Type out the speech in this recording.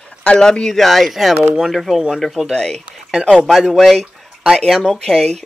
I love you guys. Have a wonderful, wonderful day. And oh, by the way, I am okay.